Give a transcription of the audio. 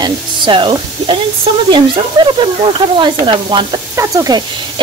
And so the onions, some of the onions are a little bit more caramelized than I would want, but that's okay.